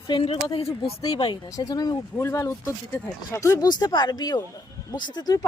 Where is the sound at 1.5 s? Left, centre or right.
Left.